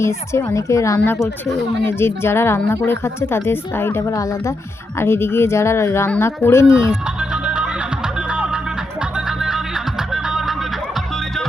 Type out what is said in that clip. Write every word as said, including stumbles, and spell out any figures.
এসছে, অনেকে রান্না করছে, মানে যে যারা রান্না করে খাচ্ছে তাদের সাইড আবার আলাদা, আর এদিকে যারা রান্না করে নিয়ে।